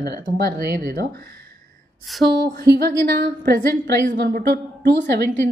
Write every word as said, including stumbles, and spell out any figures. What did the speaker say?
ಅಂದರೆ ತುಂಬ ರೇರ್ ಇದು. ಸೊ ಇವಾಗಿನ ಪ್ರೆಸೆಂಟ್ ಪ್ರೈಸ್ ಬಂದ್ಬಿಟ್ಟು ಟೂ ಸೆವೆಂಟೀನ್.